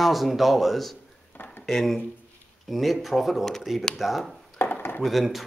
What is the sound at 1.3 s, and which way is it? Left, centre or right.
Dishes, left.